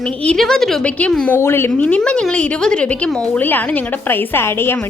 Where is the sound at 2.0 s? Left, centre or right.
Centre.